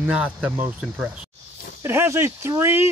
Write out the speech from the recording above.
Not the most impressive. It has a 3